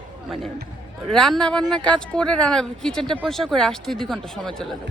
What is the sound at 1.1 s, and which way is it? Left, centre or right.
Speech, centre.